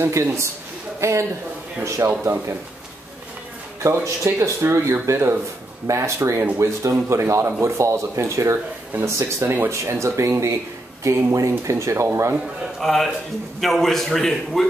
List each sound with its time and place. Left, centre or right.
0.0 s speech: right
3.8 s speech: right
5.9 s speech: right
12.8 s a man's voice: centre